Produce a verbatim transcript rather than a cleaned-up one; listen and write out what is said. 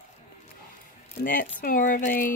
And that's more of a